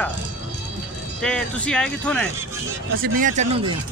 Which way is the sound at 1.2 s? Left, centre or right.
Centre.